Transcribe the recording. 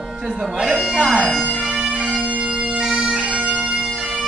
'Tis the wedding time.